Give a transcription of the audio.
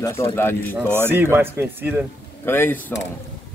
Da cidade histórica. Sim, mais conhecida. Cleison.